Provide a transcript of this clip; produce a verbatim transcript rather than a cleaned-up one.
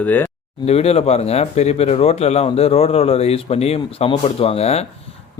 இந்த வீடியோவில் பாருங்கள், பெரிய பெரிய ரோட்லலாம் வந்து ரோடு ரோலரை யூஸ் பண்ணி சமப்படுத்துவாங்க.